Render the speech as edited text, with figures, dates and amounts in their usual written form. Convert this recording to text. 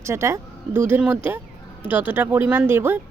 বাচ্চাটা দুধের মধ্যে যতটা পরিমাণ দেবো।